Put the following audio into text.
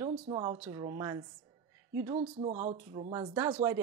Don't know how to romance. You don't know how to romance. That's why.